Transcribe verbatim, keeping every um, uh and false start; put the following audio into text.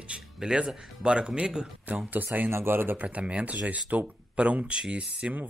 Beleza? Bora comigo? Então, tô saindo agora do apartamento, já estou prontíssimo.